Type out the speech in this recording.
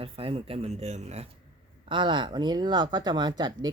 ไฟเหมือนกันเหมือนเดิมนะ เอาล่ะ วันนี้เราก็จะมาจัด deck.